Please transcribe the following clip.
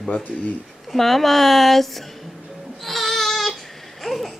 About to eat. Mamas.